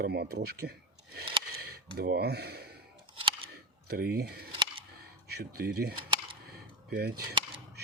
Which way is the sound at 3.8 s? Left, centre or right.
Right.